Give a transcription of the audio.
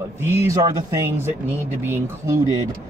These are the things that need to be included.